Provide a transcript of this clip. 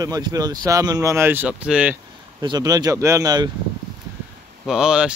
Pretty much where all the salmon run is up to, there's a bridge up there now. But all this